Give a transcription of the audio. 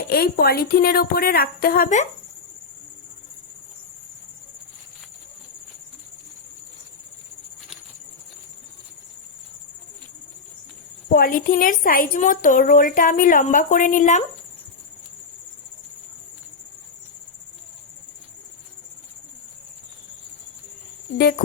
এই পলিথিনের ওপরে রাখতে হবে। পলিথিনের সাইজ মতো রোলটা আমি লম্বা করে নিলাম। দেখুন।